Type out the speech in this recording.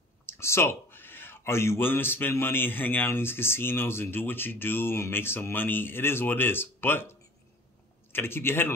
So, are you willing to spend money and hang out in these casinos and do what you do and make some money? It is what it is, but got to keep your head on.